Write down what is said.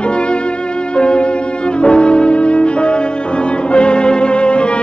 (no speech)